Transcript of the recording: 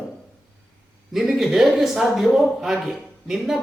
ನಿನಗೆ ಹೇಗೆ ಸಾಧ್ಯವೋ ಹಾಗೆ ನಿನ್ನ.